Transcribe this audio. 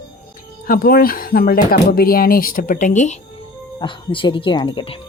അപ്പോൾ നമ്മളുടെ കപ്പ ബിരിയാണി ഇഷ്ടപ്പെട്ടെങ്കിൽ ഒന്ന് ശരിക്കും കാണിക്കട്ടെ.